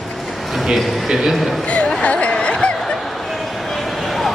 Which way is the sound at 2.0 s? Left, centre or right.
Left.